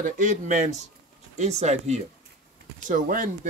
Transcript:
The 8 men inside here. So when